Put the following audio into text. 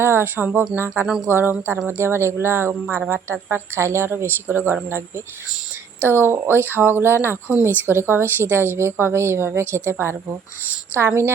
সম্ভব না, কারণ গরম, তার মধ্যে আবার এগুলা মারভাত টারভাত খাইলে আরও বেশি করে গরম লাগবে। তো ওই খাওয়াগুলো না খুব মিস করি, কবে শীত আসবে, কবে এইভাবে খেতে পারবো। তো আমি না।